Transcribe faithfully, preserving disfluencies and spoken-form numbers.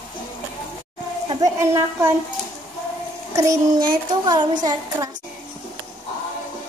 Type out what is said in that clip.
Tapi enakan krimnya itu kalau misalnya keras.